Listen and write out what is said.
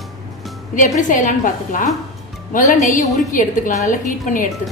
இது எப்படி செய்யலாம்னு பார்த்துக்கலாம். முதல்ல நெய்யை உருக்கி எடுத்துக்கலாம், நல்லா ஹீட் பண்ணி எடுத்துக்கலாம்.